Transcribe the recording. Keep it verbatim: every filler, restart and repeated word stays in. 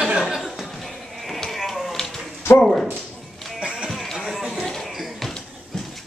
Forward.